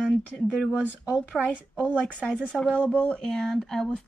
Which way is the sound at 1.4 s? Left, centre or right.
Right.